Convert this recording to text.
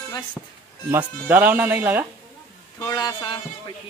मस्त। मस्त। डरावना नहीं लगा? थोड़ा सा।